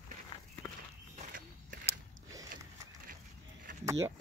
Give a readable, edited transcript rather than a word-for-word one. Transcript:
Yeah.